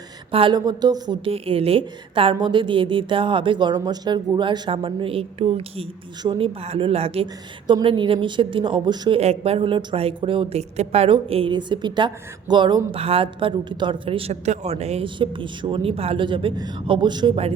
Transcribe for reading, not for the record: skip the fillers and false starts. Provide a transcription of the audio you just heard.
ভালো মতো ফুটে এলে তার মধ্যে দিয়ে দিতে হবে গরম মশলার গুঁড়ো আর সামান্য একটু ঘি। ভীষণই ভালো লাগে। তোমরা নিরামিষের দিন অবশ্যই একবার হলেও ট্রাই করেও দেখতে পারো এই রেসিপিটা। গরম ভাত বা রুটি তরকারির সাথে অনায়াসে ভীষণই ভালো যাবে। অবশ্যই বাড়ি।